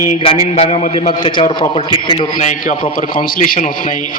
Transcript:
ग्रामीण भागामध्ये मग त्याच्यावर प्रॉपर ट्रीटमेंट होत नाही किंवा प्रॉपर काउन्सिलेशन होत नाही.